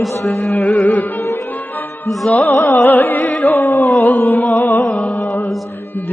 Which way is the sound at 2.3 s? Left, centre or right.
Left.